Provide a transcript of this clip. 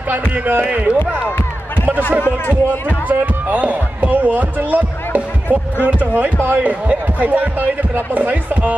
กายมันยังไง รู้เปล่า มันจะช่วยเบิกทวารทั้งเจ็ด เบาหวานจะลด ความคืนจะหายไป ไตจะกลับมาใสสะอาด